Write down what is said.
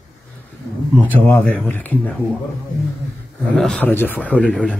متواضع ولكنه أخرج فحول العلماء.